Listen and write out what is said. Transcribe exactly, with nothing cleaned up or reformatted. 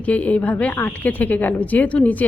এইভাবে আটকে থেকে গেল, যেহেতু নিচে।